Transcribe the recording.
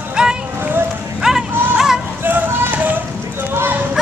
Right, right, left.